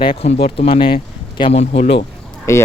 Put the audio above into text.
এখন বর্তমানে কেমন হলো। এই।